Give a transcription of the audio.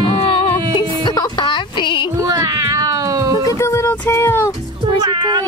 Oh, he's so happy. Wow. Look at the little tail. Where's your tail?